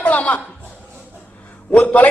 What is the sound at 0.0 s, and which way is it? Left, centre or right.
Chuckle, left.